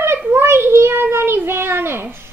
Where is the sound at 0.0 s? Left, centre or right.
Right.